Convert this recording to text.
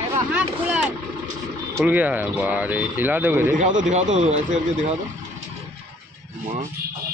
हाँ, खुला है। खुल गया है। वाह रे, हिला दोगे रे। दिखा दो, दिखा दो, ऐसे करके दिखा दो। माँ।